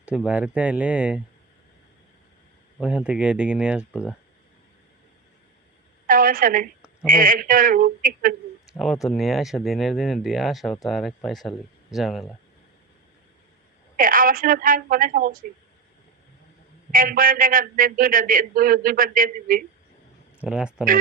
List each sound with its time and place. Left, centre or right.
0.0 s speech: centre
2.8 s speech: centre
6.1 s a woman's voice: right
9.0 s speech: centre
13.9 s a man's voice: right
16.9 s a man's voice: right
20.4 s speech: centre